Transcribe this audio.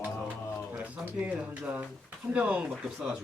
그래서 샴페인 한 잔, 한 병밖에 없어가지고.